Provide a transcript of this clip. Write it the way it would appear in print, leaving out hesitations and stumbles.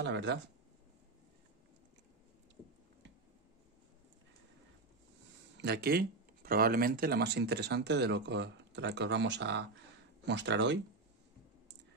La verdad. Y aquí, probablemente la más interesante de la que os vamos a mostrar hoy.